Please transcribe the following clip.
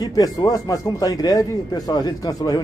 Pessoas, mas como está em greve, pessoal, a gente cancelou a reunião.